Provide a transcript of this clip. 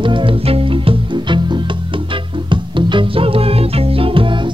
Works. Jah works, Jah works.